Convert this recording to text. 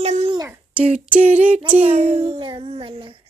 Do, do, do, do.